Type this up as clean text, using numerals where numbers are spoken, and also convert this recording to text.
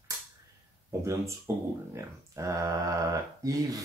Mówiąc ogólnie. I